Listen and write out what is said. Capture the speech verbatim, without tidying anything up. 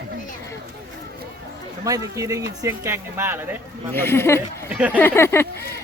ทำไมเมื่อกี้ได้ยินเสียงแกงนี่มาแล้วเด้มาก่อนเด้.